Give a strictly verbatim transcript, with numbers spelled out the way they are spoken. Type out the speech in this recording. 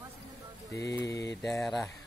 Di daerah.